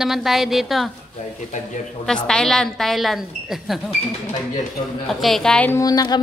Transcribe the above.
Naman tayo dito. 95 years old Tapos Thailand, Thailand. 5 years old na. Okay, kain muna kami.